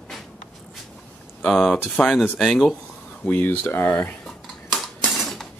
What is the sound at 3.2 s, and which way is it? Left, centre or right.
Speech, left.